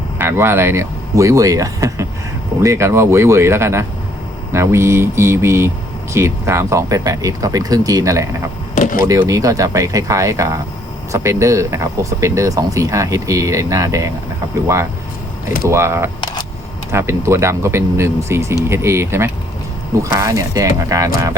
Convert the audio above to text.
อ่านว่าอะไรเนี่ยหวยเว่ยอะ ผมเรียกกันว่าหวยเว่ยแล้วกันนะ VEV-3288S ก็เป็นเครื่องจีนนั่นแหละนะครับ โมเดลนี้ก็จะไปคล้ายๆกับ Splendor นะครับ พวก Splendor 245 HA ไอ้หน้าแดงอะนะครับ หรือว่าไอ้ตัว ถ้าเป็นตัวดำก็เป็น 144 HA ใช่ไหม ลูกค้าเนี่ยแจ้งอาการมา